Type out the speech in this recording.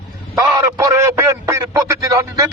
তারপরে বিএনপির প্রতিটি রাজনীতি।